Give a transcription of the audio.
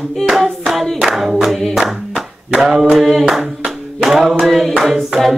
Il est salut Yahweh, Yahweh, Yahweh, il est salut.